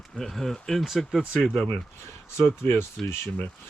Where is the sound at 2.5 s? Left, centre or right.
Left.